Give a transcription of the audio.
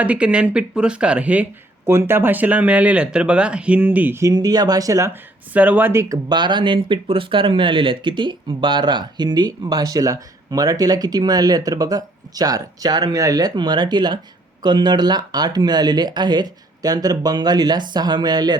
सर्वाधिक ज्ञानपीठ पुरस्कार हे कोणत्या भाषेला मिळालेले आहेत? तर बघा, हिंदी. हिंदी या भाषेला सर्वाधिक 12 ज्ञानपीठ पुरस्कार मिळालेले आहेत. किती? 12 हिंदी भाषेला. मराठीला किती मिळालेले आहेत? तर बघा, 4. 4 मिळालेले आहेत मराठीला. कन्नडला 8 मिळालेले आहेत. त्यानंतर बंगालीला 6 मिळाले आहेत.